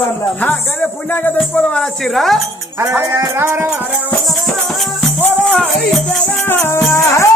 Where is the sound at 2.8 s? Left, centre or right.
Right.